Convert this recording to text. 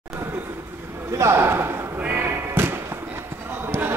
Ce l'hai.